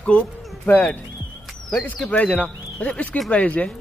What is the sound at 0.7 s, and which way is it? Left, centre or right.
Speech, left.